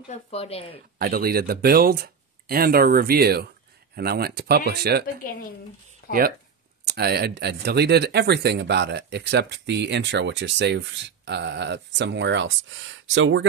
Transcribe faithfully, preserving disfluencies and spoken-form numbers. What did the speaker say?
The footage. I deleted the build and our review, and I went to publish And the it. beginning part. Yep. I, I, I deleted everything about it except the intro, which is saved uh, somewhere else. So we're